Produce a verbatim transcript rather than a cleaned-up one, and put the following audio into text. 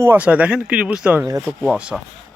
কুয়াশা দেখেন, কিছু বুঝতে পারবেন না, এত কুয়াশা।